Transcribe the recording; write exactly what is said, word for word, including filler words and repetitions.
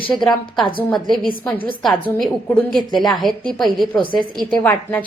दीडशे ग्राम काजूमधले वीस पंचवीस काजू मी उकडून घेतलेले आहेत. ती पहिली प्रोसेस. इथे वाटणाची.